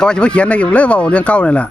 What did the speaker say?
ก็ว่าจะบ่เขียนได้เลยเว้าเรื่องเก่านี่แหละ